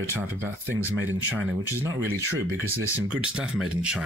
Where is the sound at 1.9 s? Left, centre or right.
Right.